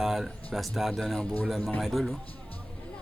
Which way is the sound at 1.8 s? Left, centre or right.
Centre.